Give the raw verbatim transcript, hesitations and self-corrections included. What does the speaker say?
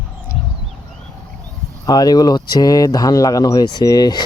আর এগুলো হচ্ছে ধান লাগানো হয়েছে।